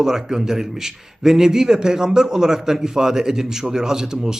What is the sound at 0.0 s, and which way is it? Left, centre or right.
A man's voice, centre.